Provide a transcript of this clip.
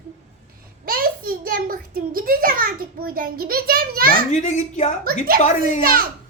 Ben sizden bıktım. Gideceğim artık buradan. Gideceğim ya. Bence de git ya. Git Barbie ya.